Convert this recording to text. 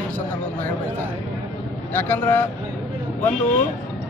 ಈ ಸಂದರ್ಭದಲ್ಲಿ ನಾನು ಹೇಳ ಬಯಸ್ತಾ ಇದ್ದೀನಿ. ಯಾಕಂದ್ರೆ ಒಂದು.